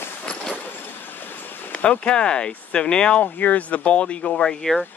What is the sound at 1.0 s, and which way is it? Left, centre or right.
Train, left.